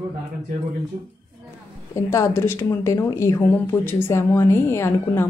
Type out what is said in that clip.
ఎంత అదృష్టం ఉంటేనో ఈ హోమం పూజ చూసాము అని అనుకున్నాము.